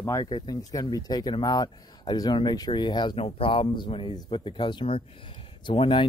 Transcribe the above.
Mike, I think, is going to be taking him out. I just want to make sure he has no problems when he's with the customer. It's a 190.